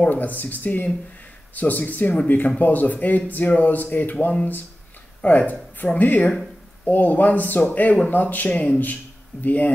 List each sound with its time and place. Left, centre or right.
0.0 s speech: left